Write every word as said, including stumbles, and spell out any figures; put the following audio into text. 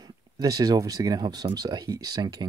This is obviously gonna have some sort of heat sinking.